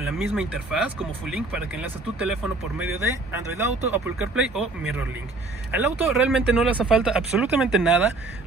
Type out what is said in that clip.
La misma interfaz como Full Link para que enlaces tu teléfono por medio de Android Auto, Apple CarPlay o MirrorLink. Al auto realmente no le hace falta absolutamente nada.